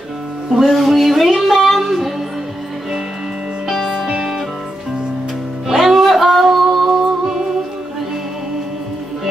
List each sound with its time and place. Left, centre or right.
0.7 s music: centre
3.7 s music: centre
5.7 s music: centre
6.4 s singing: centre
6.9 s music: centre